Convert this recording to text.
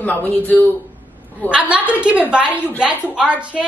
When you do, I'm not gonna keep inviting you back to our channel.